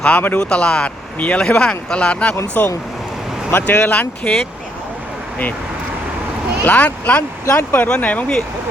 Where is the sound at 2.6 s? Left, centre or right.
Left.